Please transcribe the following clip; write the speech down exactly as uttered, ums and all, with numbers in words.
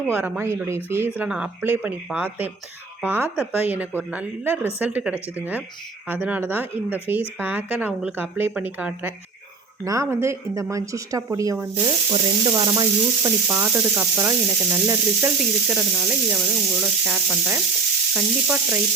வாரமாக என்னுடைய ஃபேஸில் நான் அப்ளை பண்ணி பார்த்தேன். பார்த்தப்ப எனக்கு ஒரு நல்ல ரிசல்ட் கிடச்சிதுங்க. அதனால தான் இந்த ஃபேஸ் பேக்கை நான் உங்களுக்கு அப்ளை பண்ணி காட்டுறேன். நான் வந்து இந்த மஞ்சிஷ்டா பொடியை வந்து ஒரு ரெண்டு வாரமாக யூஸ் பண்ணி பார்த்ததுக்கப்புறம் எனக்கு நல்ல ரிசல்ட் இருக்கிறதுனால இதை வந்து உங்களோட ஷேர் பண்ணுறேன். கண்டிப்பாக ட்ரை.